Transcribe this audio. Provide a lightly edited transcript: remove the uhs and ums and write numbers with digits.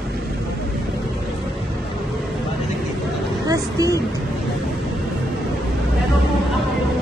Astig.